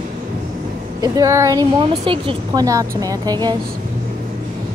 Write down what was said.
If there are any more mistakes, just point out to me, okay, guys?